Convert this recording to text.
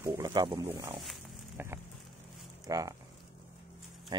ปลูกแล้วก็บำรุงเอา นะครับ ก็ ให้